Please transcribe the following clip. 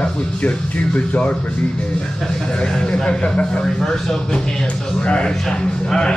That was just too bizarre for me, man. Like a reverse open hand. So All right. All right.